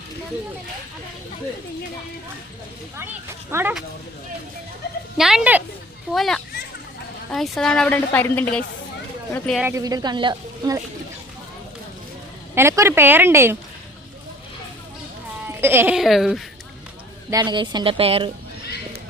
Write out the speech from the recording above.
ആടാ, ഞാനുണ്ട് പോല ഗൈസ്. അതാണ് അവിടെ ഉണ്ട് പരുന്തുണ്ട് ഗൈസ്. നമ്മൾ ക്ലിയർ ആയിട്ട് വീഡിയോ കാണില്ല. നിങ്ങൾ എനക്കൊരു പേരുണ്ടായിരുന്നു. ഇതാണ് ഗൈസ് എന്റെ പേര്.